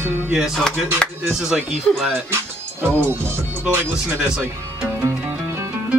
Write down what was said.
Yeah, so this is like E flat. Oh my. But like, listen to this, like.